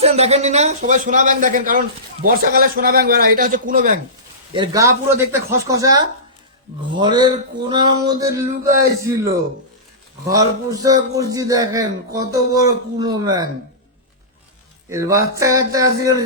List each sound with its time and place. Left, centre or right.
0.0 s a man's voice: right
4.5 s a man's voice: centre
14.8 s a man's voice: centre